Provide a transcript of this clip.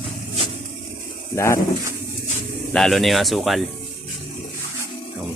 Lahat. Lalo na yung asukal.